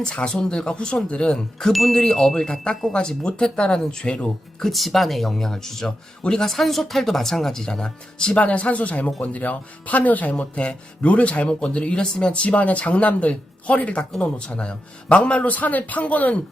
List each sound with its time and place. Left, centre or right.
0.0 s speech: left
1.7 s speech: centre
4.6 s speech: centre
5.4 s speech: centre
8.4 s a man's voice: left
10.5 s a man's voice: left